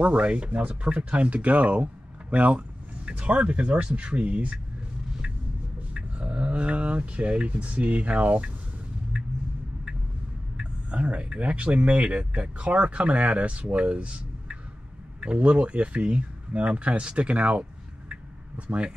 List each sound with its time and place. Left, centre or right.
0.0 s speech: right
5.9 s speech: right
10.6 s speech: right
18.7 s speech: right